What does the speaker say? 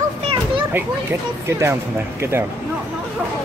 Hey, get down from there. Get down. No, no, no.